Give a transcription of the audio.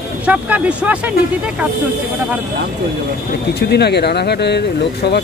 সবকা বিশ্বাসের নীতিতে কাজ চলছে গোটা ভারত। কিছুদিন আগে রানাঘাটের লোকসভা।